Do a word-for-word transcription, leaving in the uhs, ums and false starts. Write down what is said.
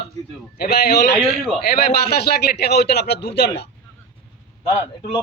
এ ভাই হলো- এ ভাই বাতাস লাগলে টাকা হইতো না, আপনার দূর যান না। দাঁড়ান একটু।